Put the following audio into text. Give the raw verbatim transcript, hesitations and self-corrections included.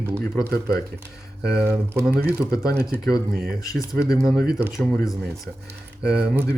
Був і про Теппекі. Е, По нановіту питання тільки одні. Шість видів нановіта, в чому різниця? Е, Ну, дивіться.